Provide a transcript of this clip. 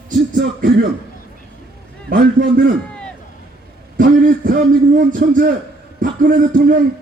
진짜 궤변, 말도 안 되는, 당연히 대한민국은 현재 박근혜 대통령.